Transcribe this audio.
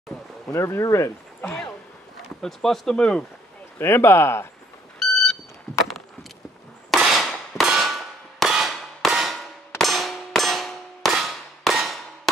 Whenever you're ready. Let's bust a move. Stand by.